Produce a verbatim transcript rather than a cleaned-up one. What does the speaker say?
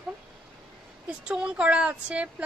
Stone করা আছে।